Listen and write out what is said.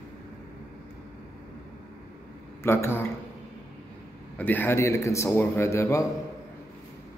بلاكار. هذه حاليا اللي كنصور فيها دابا.